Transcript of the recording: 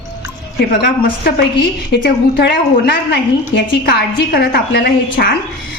हे बघा, मस्तपैकी याच्या गुठळ्या होणार नाही याची काळजी करत आपल्याला हे छान.